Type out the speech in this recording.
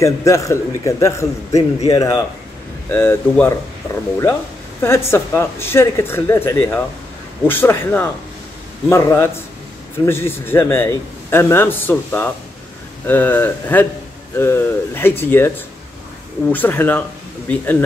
كانت داخل واللي كان داخل الضمن ديالها دوار الرموله. فهاد الصفقة الشركة تخلات عليها، وشرحنا مرات في المجلس الجماعي امام السلطة هاد الحيثيات، وشرحنا بان.